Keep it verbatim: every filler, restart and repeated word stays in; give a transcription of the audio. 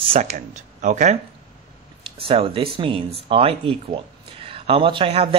Second. Okay? So this means I equal how much I have the